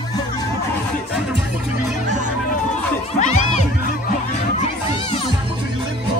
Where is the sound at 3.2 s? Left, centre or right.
Left.